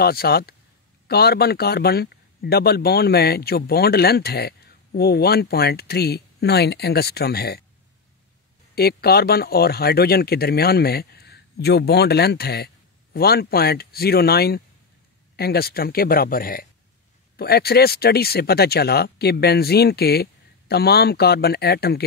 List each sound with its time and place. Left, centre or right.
0.0 s speech: left
8.7 s speech: left